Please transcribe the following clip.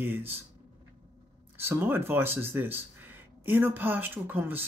Years. So my advice is this. In a pastoral conversation,